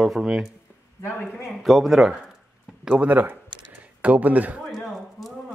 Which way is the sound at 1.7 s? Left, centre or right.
Centre.